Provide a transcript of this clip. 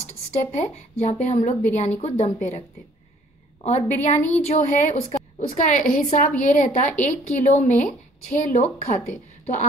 Step है जहाँ पे हम लोग बिरयानी को दम पे रखते। और बिरयानी जो है उसका हिसाब ये रहता, 1 किलो में 6 लोग खाते। तो।